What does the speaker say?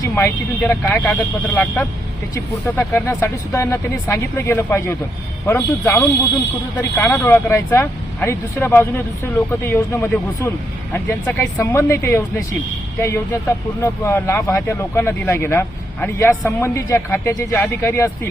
माहिती देऊन त्याला काय कागदपत्र लागतात त्याची पूर्तता करण्यासाठी सुद्धा यांना त्यांनी सांगितलं गेलं पाहिजे होतं. परंतु जाणून बुजून कुठेतरी कानाडोळा करायचा आणि दुसऱ्या बाजूने दुसरे लोक ते योजनेमध्ये घुसून आणि ज्यांचा काही संबंध नाही त्या योजनेशी, त्या योजनेचा पूर्ण लाभ हा त्या लोकांना दिला गेला. आणि या संबंधी ज्या खात्याचे जे अधिकारी असतील.